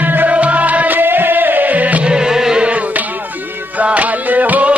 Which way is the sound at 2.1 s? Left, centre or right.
Centre.